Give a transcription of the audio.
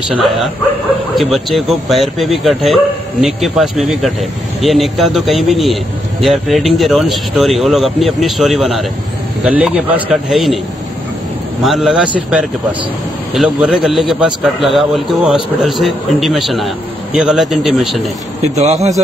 आया कि बच्चे को पैर पे भी कट है, नेक के पास में भी कट है। ये नेक का तो कहीं भी नहीं है। They are creating their own story. वो लोग अपनी अपनी स्टोरी बना रहे हैं। गले के पास कट है ही नहीं, मार लगा सिर्फ पैर के पास। ये लोग बोल रहे गले के पास कट लगा बोल के वो हॉस्पिटल से इंटीमेशन आया। ये गलत इंटीमेशन है। ये दवाखाने से।